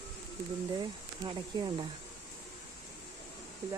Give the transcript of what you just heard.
ഇതിന്റെ അടയ്ക്ക കണ്ട. ഇത്.